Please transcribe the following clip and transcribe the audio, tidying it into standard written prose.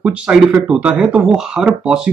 कुछ side effect होता है तो वो हर पॉसिबल।